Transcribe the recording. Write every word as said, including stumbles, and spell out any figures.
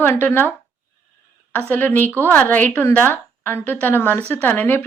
అంటున్నావు? అసలు నీకు ఆ రైట్ ఉందా అంటూ తన మనసు తననే.